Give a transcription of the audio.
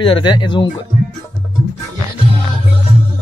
धरते, झूम कर.